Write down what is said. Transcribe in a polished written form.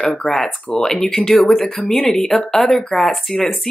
Of grad school, and you can do it with a community of other grad students.